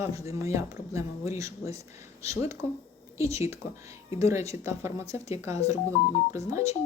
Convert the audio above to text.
Завжди моя проблема вирішувалась швидко і чітко. І, до речі, та фармацевт, яка зробила мені призначення,